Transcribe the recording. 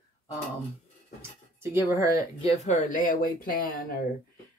To give her a layaway plan or